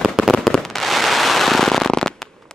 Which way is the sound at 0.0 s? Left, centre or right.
Centre.